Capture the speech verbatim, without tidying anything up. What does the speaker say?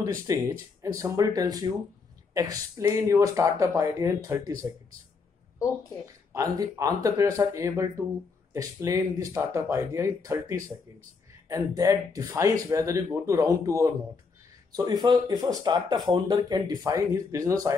The stage and somebody tells you, explain your startup idea in thirty seconds. Okay. And the entrepreneurs are able to explain the startup idea in thirty seconds. And that defines whether you go to round two or not. So if a, if a startup founder can define his business